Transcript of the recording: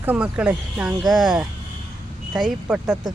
மக்களே, நாங்கள் தைப்பட்டத்துக்கு.